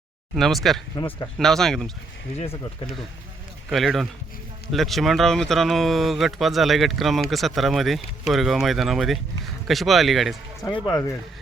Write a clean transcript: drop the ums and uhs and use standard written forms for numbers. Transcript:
नमस्कार. नमस्कार. नाव सांगा तुमचं. विजय सकट, कलेढोण. कलेढोण. लक्ष्मणराव. मित्रांनो, गटपास झालाय गट क्रमांक 17मध्ये कोरेगाव मैदानामध्ये. कशी पळाली गाडी? चांगली पळाली गाडी.